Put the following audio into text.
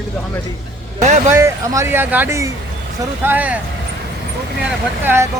લીધો સામેથી. હે ભાઈ, અમારી આ ગાડી શરૂ થાય, કોકની હારે ભટકા હે.